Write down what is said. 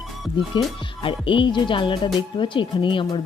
দিকে। আর এই যে জানলাটা দেখতে পাচ্ছি, এখানেই আমার।